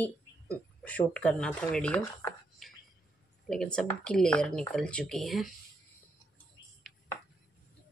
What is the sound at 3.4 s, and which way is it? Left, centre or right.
Speech, centre.